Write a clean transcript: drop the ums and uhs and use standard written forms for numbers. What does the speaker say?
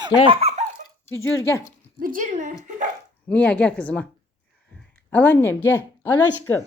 Gel. Bücür gel. Bücür mü? Mia gel kızıma. Al annem gel. Al aşkım.